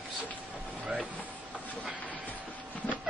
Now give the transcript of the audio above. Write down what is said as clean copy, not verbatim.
Right.